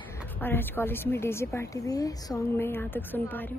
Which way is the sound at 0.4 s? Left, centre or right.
Centre.